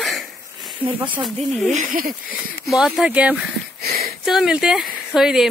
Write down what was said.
मेरे पास शब्द ही नहीं है। बहुत थक गए हम। चलो मिलते हैं थोड़ी देर।